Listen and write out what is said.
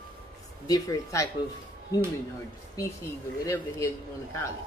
Different type of human or species or whatever the hell you want to call it.